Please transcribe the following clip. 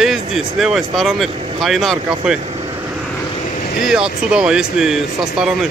Въезде с левой стороны Кайнар кафе. И отсюда, если со стороны